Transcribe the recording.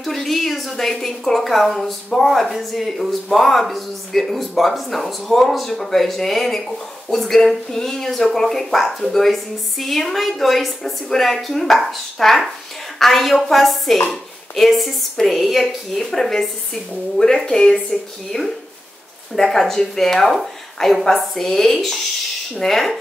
Liso, daí tem que colocar uns bobs, os bobs não, os rolos de papel higiênico, os grampinhos, eu coloquei 4, 2 em cima e 2 pra segurar aqui embaixo, tá? Aí eu passei esse spray aqui pra ver se segura, que é esse aqui, da Cadiveu. Aí eu passei, né?